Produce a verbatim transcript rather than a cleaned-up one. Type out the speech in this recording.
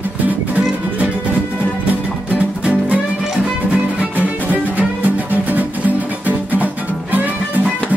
(no speech)